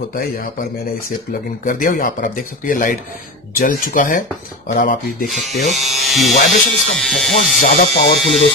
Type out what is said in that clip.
होता है। यहाँ पर मैंने इसे प्लग इन कर दिया। यहाँ पर आप देख सकते हो लाइट जल चुका है और अब आप ये देख सकते हो कि वाइब्रेशन इसका बहुत ज्यादा पावरफुल है।